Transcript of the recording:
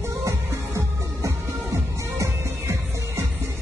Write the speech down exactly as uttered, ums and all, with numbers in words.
(no speech)